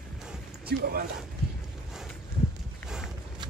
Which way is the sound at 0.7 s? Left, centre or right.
Right.